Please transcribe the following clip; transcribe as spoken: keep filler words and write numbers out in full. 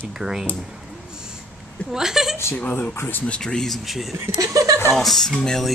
Green. What? Shit, my little Christmas trees and shit. All smelly.